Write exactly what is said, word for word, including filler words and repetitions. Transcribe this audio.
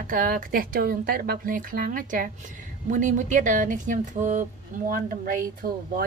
ខ្ទះចូលហ្នឹងទៅបើកភ្លើងខ្លាំងចា។ មួយនេះមួយទៀតនេះខ្ញុំធ្វើមាន់ដំរីធ្វើបបរ។